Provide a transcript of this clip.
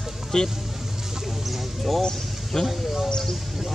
ទៀត អូ។